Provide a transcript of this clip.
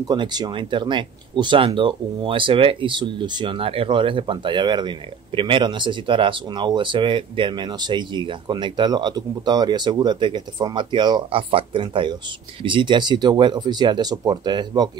Conexión a internet usando un USB y solucionar errores de pantalla verde y negra. Primero necesitarás una USB de al menos 6 GB. Conéctalo a tu computadora y asegúrate que esté formateado a FAT32. Visite el sitio web oficial de soporte de Xbox.